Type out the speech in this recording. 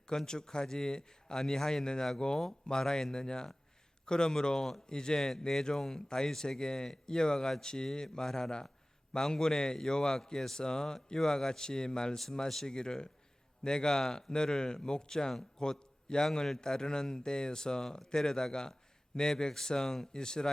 건축하지 아니하였느냐고 말하였느냐. 그러므로 이제 내 종 다윗에게 이와 같이 말하라. 만군의 여호와께서 이와 같이 말씀하시기를 내가 너를 목장 곧 양을 따르는 데에서 데려다가 내 백성 이스라엘.